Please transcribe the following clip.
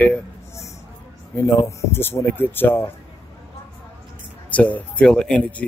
You know, just want to get y'all to feel the energy.